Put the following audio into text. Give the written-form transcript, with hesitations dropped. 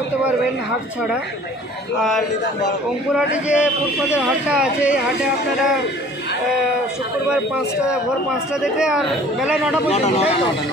করতে পারবেন হাট ছাড়া। আর অঙ্কুরহাটি যে ফুটপাতের হাটটা আছে, এই হাটে আপনারা শুক্রবার 5টা, ভোর 5টা থেকে আর বেলা 9টা পর্যন্ত, তাই তো?